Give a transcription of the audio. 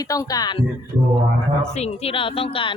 ต้องการ 10 ตัวนะครับ สิ่งที่เราต้องการ